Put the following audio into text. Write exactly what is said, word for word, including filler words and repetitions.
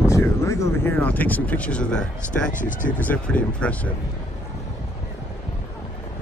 Too. Let me go over here and I'll take some pictures of the statues too, because they're pretty impressive.